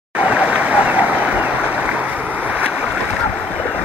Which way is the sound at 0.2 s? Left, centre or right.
Right.